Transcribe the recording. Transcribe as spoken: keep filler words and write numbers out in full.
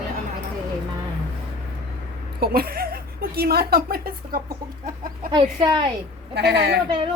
โอเคมา หกเมื่อกี้มาทำไม่ได้สกปรกนะ เออใช่ไม่เป็นไรลูกไม่เป็นไรลูก。